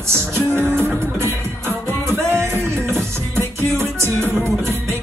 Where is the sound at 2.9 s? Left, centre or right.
Right.